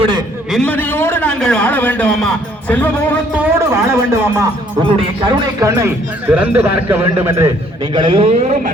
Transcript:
நிம்மதியோடு நாங்கள் வாழ வேண்டும் அம்மா, செல்வ போகத்தோடு வாழ வேண்டும் அம்மா. உன்னுடைய கருணை கண்ணை திறந்து பார்க்க வேண்டும் என்று நீங்கள் எல்லோரும்.